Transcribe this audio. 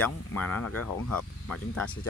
Giống mà nó là cái hỗn hợp mà chúng ta sẽ cho.